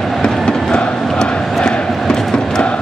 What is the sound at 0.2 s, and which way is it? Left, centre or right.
Crowd, centre.